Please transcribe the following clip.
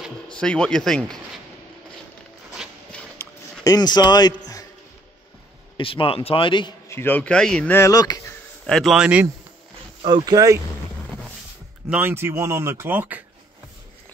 See what you think. Inside is smart and tidy. She's okay in there, look. Headlining, okay. 91 on the clock.